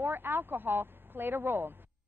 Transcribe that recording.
Or alcohol played a role.